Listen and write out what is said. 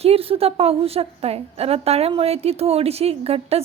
खीर सुद्धा पाहू शकताय, रताळ्यामुळे ती थोडीशी घट्ट.